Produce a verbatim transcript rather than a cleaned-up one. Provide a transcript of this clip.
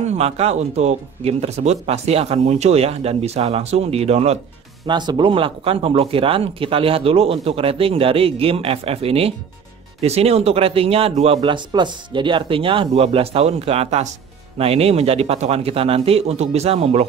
Maka untuk game tersebut pasti akan muncul ya dan bisa langsung di-download. Nah, sebelum melakukan pemblokiran, kita lihat dulu untuk rating dari game F F ini. Di sini untuk ratingnya dua belas plus, jadi artinya dua belas tahun ke atas. Nah, ini menjadi patokan kita nanti untuk bisa memblokir.